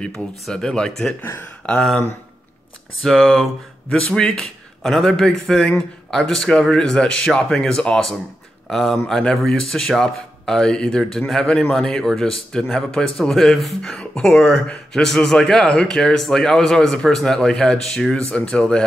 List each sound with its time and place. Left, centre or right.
0.0 s speech: centre
3.0 s speech: centre
4.8 s speech: centre
13.8 s speech: centre